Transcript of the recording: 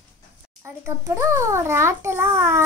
அதுக்கப்புறம் ராட்டெல்லாம்.